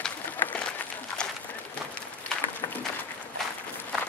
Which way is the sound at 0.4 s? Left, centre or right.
Left.